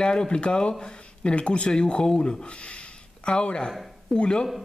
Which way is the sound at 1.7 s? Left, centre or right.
Centre.